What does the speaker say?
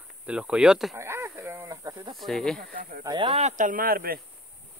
De los coyotes. Allá se ven unas casitas. Sí. Allá hasta el mar, ve.